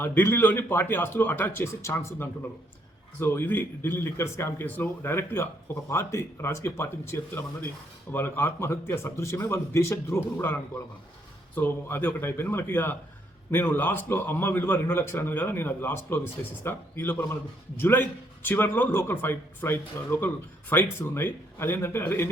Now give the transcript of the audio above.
ఢిల్లీలోని పార్టీ ఆస్తులు అటాచ్ చేసే ఛాన్స్ ఉంది అంటున్నారు. సో ఇది ఢిల్లీ లిక్కర్ స్కామ్ కేసులో డైరెక్ట్గా ఒక పార్టీ, రాజకీయ పార్టీని చేర్చడం అన్నది వాళ్ళకి ఆత్మహత్య సదృశ్యమే, వాళ్ళు దేశద్రోహులు కూడా అని అనుకోవాలి మనం. సో అదే ఒకటి అయిపోయింది మనకి. ఇక నేను లాస్ట్లో అమ్మ విలువ 2 లక్షలు అన్నది కదా, నేను అది లాస్ట్లో విశ్లేషిస్తాను. ఈ లోపల మనకు జూలై చివరిలో లోకల్ ఫైట్స్ ఉన్నాయి. అదేంటంటే అదే.